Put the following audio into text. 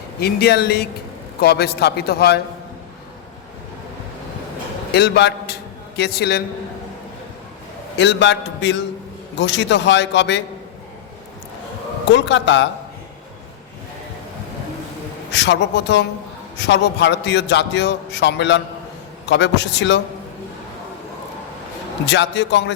Indian League কবে স্থাপিত হয়? এলবার্ট কে ছিলেন? এলবার্ট বিল ঘোষিত হয় কবে? কলকাতা সর্বপ্রথম সর্বভারতীয় জাতীয় সম্মেলন কবে বসেছিল? জাতীয় কংগ্রেস।